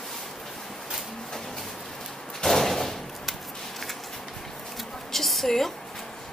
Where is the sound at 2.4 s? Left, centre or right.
Centre.